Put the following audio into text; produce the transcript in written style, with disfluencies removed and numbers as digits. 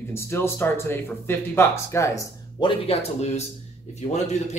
You can still start today for 50 bucks. Guys, what have you got to lose? If you want to do the